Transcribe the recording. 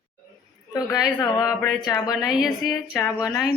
તો ગાઈઝ, હવે આપણે ચા બનાવીએ છીએ. ચા બનાવીને.